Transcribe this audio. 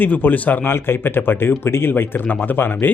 போலீசாரினால் கைப்பற்றப்பட்டு பிடியில் வைத்திருந்த மதுபானமே.